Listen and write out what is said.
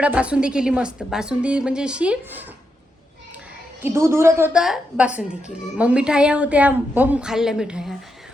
बासुंदी केली मस्त. बासुंदी म्हणजे अशी की दूध उरत होतं, बासुंदी केली. मग मिठाया होत्या, बम खाल्ल्या मिठाया.